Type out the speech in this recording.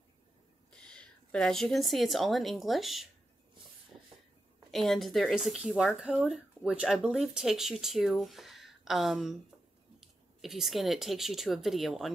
But as you can see, it's all in English. And there is a QR code, which I believe takes you to, if you scan it, it takes you to a video on